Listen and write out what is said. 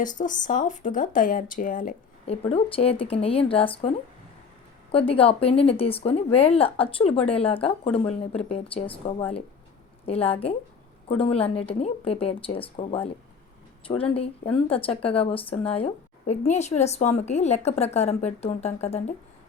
చేస్తూ సాఫ్ట్గా తయారు చేయాలి. ఇప్పుడు చేతికి నెయ్యిని రాసుకొని కొద్దిగా పిండిని తీసుకొని వేళ్ళ అచ్చులు పడేలాగా కుడుముల్ని ప్రిపేర్ చేసుకోవాలి. ఇలాగే కుడుములన్నిటినీ ప్రిపేర్ చేసుకోవాలి. చూడండి ఎంత చక్కగా వస్తున్నాయో. విఘ్నేశ్వర స్వామికి లెక్క ప్రకారం పెడుతూ ఉంటాం కదండి.